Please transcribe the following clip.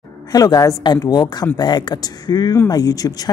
Hello guys, and welcome back to my YouTube channel.